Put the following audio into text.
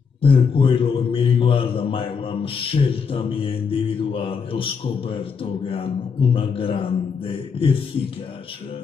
Per quello che mi riguarda, ma è una scelta mia individuale, ho scoperto che hanno una grande efficacia.